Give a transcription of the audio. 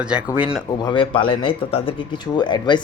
Jacobin ওভাবে পালে নাই, তো তাদেরকে কিছু অ্যাডভাইস।